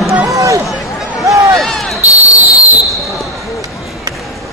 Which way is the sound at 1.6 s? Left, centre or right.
Centre.